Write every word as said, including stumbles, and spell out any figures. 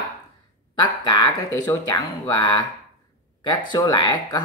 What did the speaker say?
Tất cả các tỷ số chẵn và các số lẻ có.